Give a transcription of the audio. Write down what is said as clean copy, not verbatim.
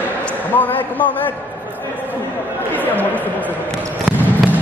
Come on, man. Come on, man.